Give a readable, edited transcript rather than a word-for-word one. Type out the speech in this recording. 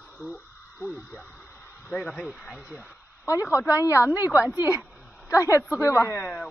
粗一些，再一个它有弹性。哇，你好专业啊，内管径，专业词汇吧。